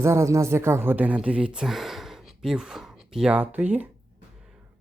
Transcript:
Зараз у нас яка година, дивіться, 4:30.